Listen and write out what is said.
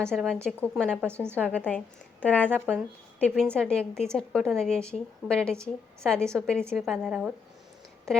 सर्वांचे खूप मनापासून स्वागत आहे. तर आज आपण टिफिनसाठी अगदी झटपट होणारी अशी बटाट्याची साधी सोपी रेसिपी पाहणार आहोत. तर.